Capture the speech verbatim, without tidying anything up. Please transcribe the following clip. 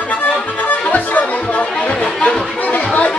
What's your name? Your name?